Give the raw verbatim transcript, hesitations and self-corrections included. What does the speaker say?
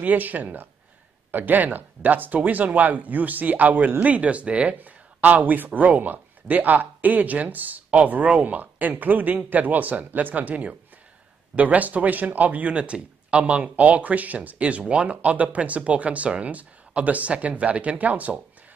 Again, that's the reason why you see our leaders there are with Rome. They are agents of Rome, including Ted Wilson. Let's continue. The restoration of unity among all Christians is one of the principal concerns of the Second Vatican Council.